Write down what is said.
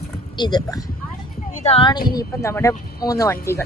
ഇതാണ് ഇനിയിപ്പം നമ്മുടെ 3 വണ്ടികൾ.